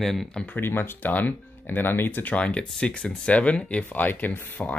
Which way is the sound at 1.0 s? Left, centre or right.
Left.